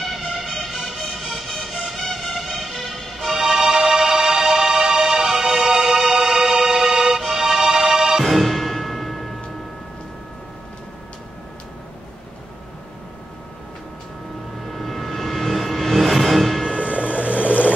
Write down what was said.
(no speech)